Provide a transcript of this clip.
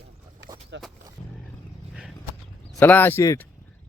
चला शेठ.